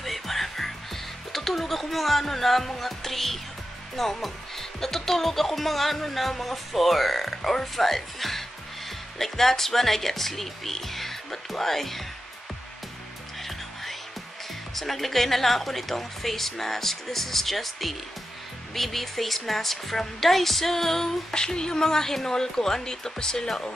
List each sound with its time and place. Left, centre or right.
0.0 s music: centre
1.3 s speech: centre
13.4 s music: centre
14.8 s a woman's voice: centre
21.3 s speech: left